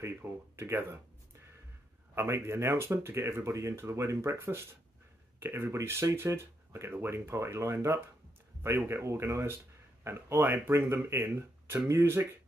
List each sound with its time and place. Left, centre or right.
0.0 s speech: right
2.1 s speech: right